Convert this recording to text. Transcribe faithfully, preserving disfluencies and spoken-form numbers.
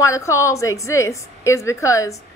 Why the calls exist is because